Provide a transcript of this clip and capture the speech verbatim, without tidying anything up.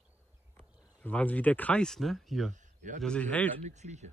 Wahnsinn, wie der Kreis, ne? Hier. Ja, wie der sich hält. Fliege.